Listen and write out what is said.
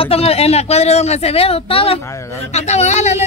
En la cuadra de Don Acevedo estaba. Hasta.